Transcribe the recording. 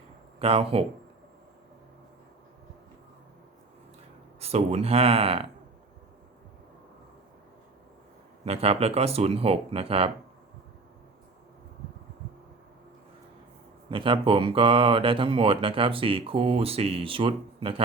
96 05 นะครับแล้วก็ 06 นะครับ ผมก็ได้ทั้งหมดนะครับ4คู่4ชุดนะครับ